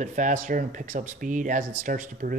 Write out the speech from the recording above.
Bit faster and picks up speed as it starts to produce.